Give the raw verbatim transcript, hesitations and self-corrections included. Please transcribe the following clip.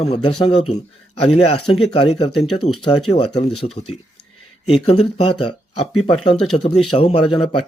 मतदारसंघातून आलेल्या असंख्य कार्यकर्त्यांच्यात उत्साहाचे वातावरण दिसत होते. एकंदरीत पाहता आप्पी पाटलांचा छत्रपती शाहू महाराजांना पाठिंबा.